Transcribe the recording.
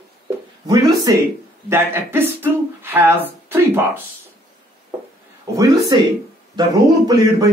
We will say that a pistil has three parts. We will say the role played by